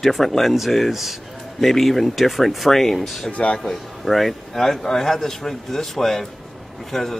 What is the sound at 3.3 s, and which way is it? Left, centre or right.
Speech, left.